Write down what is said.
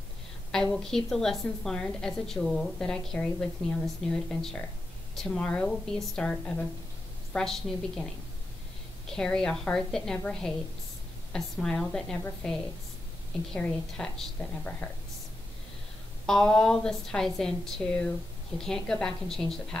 I will keep the lessons learned as a jewel that I carry with me on this new adventure. Tomorrow will be a start of a fresh new beginning. Carry a heart that never hates, a smile that never fades, and carry a touch that never hurts. All this ties into you can't go back and change the past.